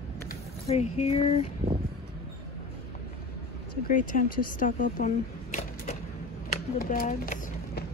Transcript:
Right here, it's a great time to stock up on the bags.